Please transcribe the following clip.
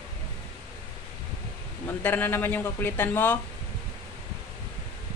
Umandar na naman yung kakulitan mo.